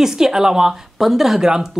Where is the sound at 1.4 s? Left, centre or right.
Centre.